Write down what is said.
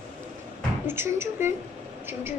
Üçüncü gün. Üçüncü.